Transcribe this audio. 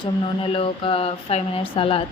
నూనెలో ఒక 5 మినిట్స్ అలా.